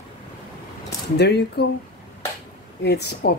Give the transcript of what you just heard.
There you go. It's